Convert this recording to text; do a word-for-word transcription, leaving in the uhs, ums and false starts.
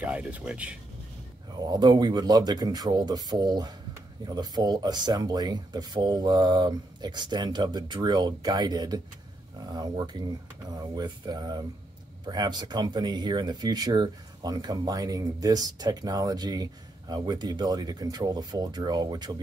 Guide is which. Although we would love to control the full, you know, the full assembly, the full uh, extent of the drill guided, uh, working uh, with um, perhaps a company here in the future on combining this technology uh, with the ability to control the full drill, which will be